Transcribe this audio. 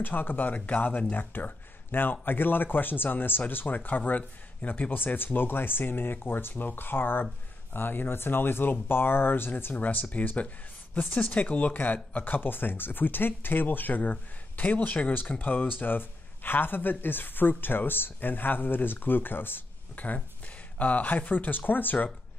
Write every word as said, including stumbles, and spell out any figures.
Talk about agave nectar. Now, I get a lot of questions on this, so I just want to cover it. You know, people say it's low glycemic or it's low carb. Uh, you know, it's in all these little bars and it's in recipes, but let's just take a look at a couple things. If we take table sugar, table sugar is composed of half of it is fructose and half of it is glucose, okay? Uh, high fructose corn syrup